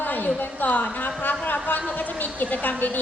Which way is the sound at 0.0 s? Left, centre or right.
Left.